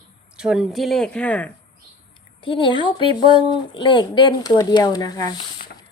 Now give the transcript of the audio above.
ชนที่เลข5ที่นี่เฮาไปเบิงเลขเด่นตัวเดียวนะคะ